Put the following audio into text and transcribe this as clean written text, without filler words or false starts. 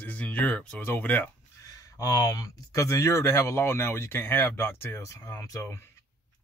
It's in Europe, so it's over there. Because in Europe they have a law now where you can't have docktails. So.